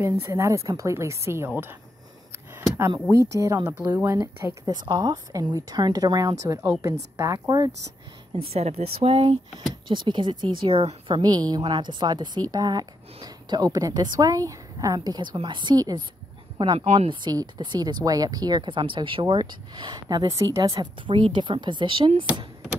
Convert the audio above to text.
And that is completely sealed. We did on the blue one take this off and we turned it around so it opens backwards instead of this way, just because it's easier for me when I have to slide the seat back to open it this way, because when I'm on the seat, the seat is way up here because I'm so short. Now this seat does have three different positions.